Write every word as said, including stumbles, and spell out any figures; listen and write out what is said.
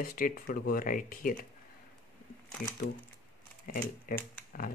Just it would go right here. T two L F R.